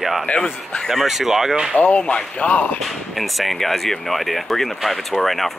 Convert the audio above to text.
God. It was that Murciélago. Oh my God. Insane, guys. You have no idea. We're getting the private tour right now from